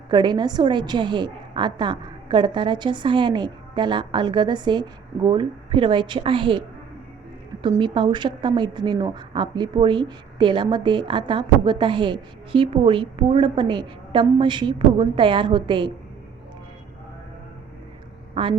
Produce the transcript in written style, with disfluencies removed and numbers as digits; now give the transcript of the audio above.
कडेनं सोडायची आहे. आता कडताराच्या सहाय्याने त्याला अलगद असे गोल फिरवायचे आहे. तुम्ही पाहू शकता मैत्रिणींनो, आपली पोळी तेलामध्ये आता फुगत आहे. ही पोळी पूर्णपणे टम्म अशी फुगून तयार होते. आणि.